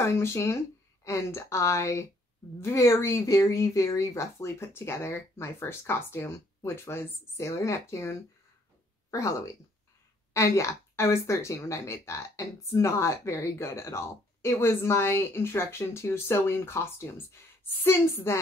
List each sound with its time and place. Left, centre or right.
0.0 s a woman's voice: left
10.3 s a woman's voice: left